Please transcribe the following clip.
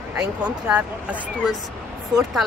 A encontrar as tuas fortalezas.